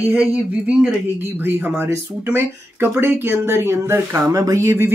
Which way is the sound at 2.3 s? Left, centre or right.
Right.